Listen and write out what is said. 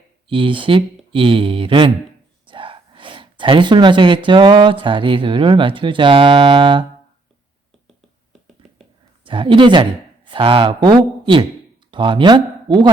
521은 자, 자릿수를 맞춰야겠죠? 자릿수를 맞추자. 자, 1의 자리 4, 9, 1 더하면 5가.